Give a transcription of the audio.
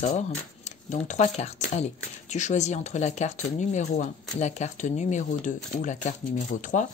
Donc trois cartes. Allez, tu choisis entre la carte numéro 1, la carte numéro 2 ou la carte numéro 3.